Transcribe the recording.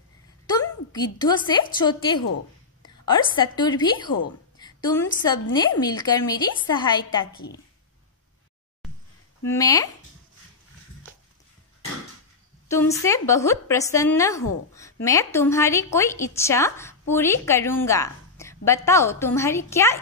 तुम गिद्धों से छोटे हो और चतुर भी हो। तुम सबने मिलकर मेरी सहायता की। मैं तुमसे बहुत प्रसन्न हूँ। मैं तुम्हारी कोई इच्छा पूरी करूँगा। बताओ तुम्हारी क्या।